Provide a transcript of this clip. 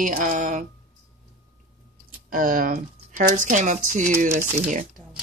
Hers came up to, let's see here.